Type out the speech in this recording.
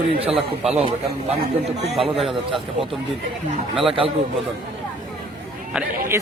ইনশাল্লাহ খুব ভালো হবে, কারণ মানুষজন তো খুব ভালো দেখা যাচ্ছে। আজকে প্রথম দিন মেলা, কালকে উদ্বোধন। আর।